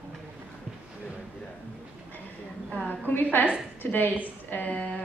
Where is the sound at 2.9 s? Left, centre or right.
Left.